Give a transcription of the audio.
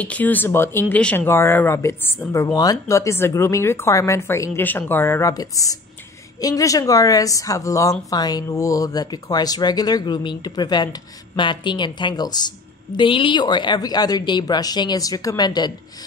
FAQs about English Angora rabbits. Number 1, what is the grooming requirement for English Angora rabbits? English Angoras have long, fine wool that requires regular grooming to prevent matting and tangles. Daily or every other day brushing is recommended.